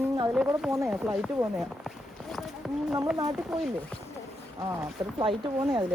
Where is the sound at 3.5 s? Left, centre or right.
Centre.